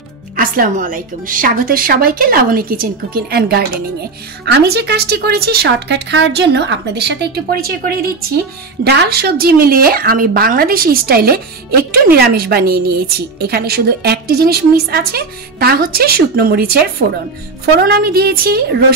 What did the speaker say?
আসসালামু আলাইকুম, স্বাগত সবাইকে Laboni kitchen cooking and gardening এ। আমি যে কাজটি করেছি শর্টকাট খাওয়ার জন্য আপনাদের সাথে একটু পরিচয় করে দিচ্ছি। ডাল সবজি মিলিয়ে আমি বাংলাদেশি স্টাইলে একটু নিরামিষ বানিয়ে নিয়েছি। এখানে শুধু একটি জিনিস মিস আছে, তা হচ্ছে শুকনো মরিচের ফোড়ন। ফোড়ন আমি দিয়েছি।